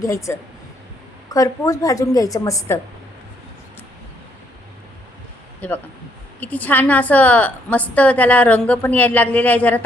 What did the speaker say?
घ्यायचं, खरपूस भाजून घ्यायचं मस्त. हे बघा किती छान असं मस्त त्याला रंग पण यायला लागलेला आहे जरा.